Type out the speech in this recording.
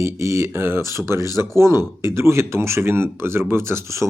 І всупереч закону, і друге, тому що він зробив це стосовно.